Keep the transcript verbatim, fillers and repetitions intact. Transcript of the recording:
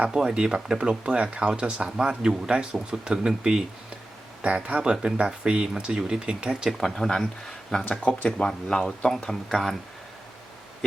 Apple ไอ ดี แบบ Developer Account จะสามารถอยู่ได้สูงสุดถึง หนึ่ง ปี แต่ถ้าเปิดเป็นแบบฟรี มันจะอยู่ได้เพียงแค่ เจ็ด วันเท่านั้น หลังจากครบ เจ็ด วันเราต้องทำการ